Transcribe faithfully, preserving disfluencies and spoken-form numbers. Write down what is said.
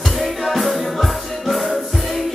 Take that money, watch it burn, sink.